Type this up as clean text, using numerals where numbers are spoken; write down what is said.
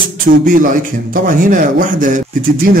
To be like him. طبعا هنا واحدة بتدينا.